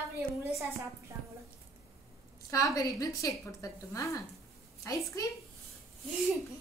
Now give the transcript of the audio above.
அப்படியே முழுசா சாப்பிட்றாங்களோ? Strawberry milk shake போட்டு தரட்டுமா? Ice cream.